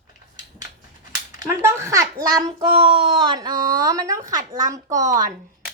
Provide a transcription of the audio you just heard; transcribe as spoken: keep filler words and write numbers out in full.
มันต้องขัดลำก่อน อ๋อ มันต้องขัดลำก่อน